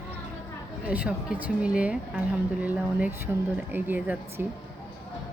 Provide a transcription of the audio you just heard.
সব কিছু মিলিয়ে আলহামদুলিল্লাহ অনেক সুন্দর এগিয়ে যাচ্ছি।